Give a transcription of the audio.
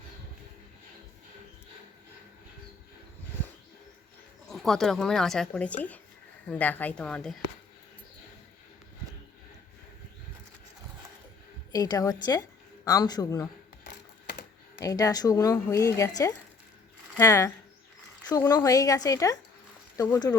কত রকমের আচার করেছি দেখাই তোমাদের। এইটা হচ্ছে আম শুকনো, এইটা শুকনো হয়েই গেছে। হ্যাঁ, শুকনো হয়েই গেছে এটা, তবু একটু।